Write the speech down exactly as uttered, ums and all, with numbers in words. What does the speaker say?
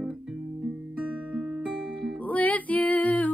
With you.